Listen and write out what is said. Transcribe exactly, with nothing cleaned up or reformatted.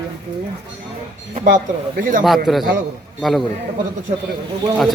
বাহাত্তর হাজার, বেশি দাম। বাহাত্তর হাজার। ভালো গরু। ভালো গরু। পঁচাত্তর ছিয়াত্তর। আচ্ছা।